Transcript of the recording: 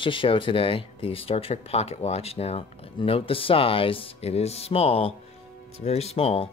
To show today, the Star Trek Pocketwatch. Now, note the size. It is small. It's very small.